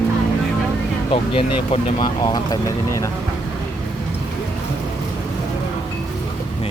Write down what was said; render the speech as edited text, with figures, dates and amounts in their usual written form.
ตกเย็นนี่คนจะมาออกกันเต็มเลยที่นี่นะ